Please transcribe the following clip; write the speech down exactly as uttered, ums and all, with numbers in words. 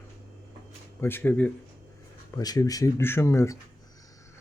Başka bir başka bir şey düşünmüyorum.